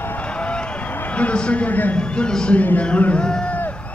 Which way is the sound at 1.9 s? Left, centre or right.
Centre.